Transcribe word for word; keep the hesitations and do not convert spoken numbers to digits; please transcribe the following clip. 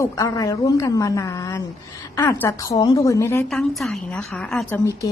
สุขอะไรร่วมกันมานาน อาจจะท้องโดยไม่ได้ตั้งใจนะคะ อาจจะมีเก